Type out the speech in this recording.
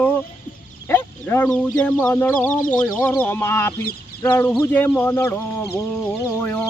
એ રણુ જે મનડો મોયો રોમાપી, રણુ જે મનડો મોયો.